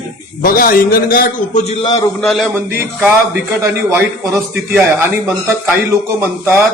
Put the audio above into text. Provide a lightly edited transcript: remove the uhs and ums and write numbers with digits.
बघा, हिंगणघाट उपजिल्हा रुग्णालयामध्ये का बिकट आणि वाईट परिस्थिती आहे आणि म्हणतात, काही लोक म्हणतात.